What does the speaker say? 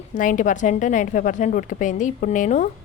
90%, 95% ఉడికిపోయింది. ఇప్పుడు నేను